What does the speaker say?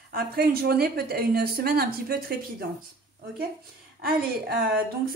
Après une journée, peut-être une semaine un petit peu trépidante. Ok? Allez, donc.